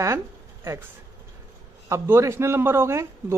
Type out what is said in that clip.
Tan x। अब दो rational number हो गए, दो।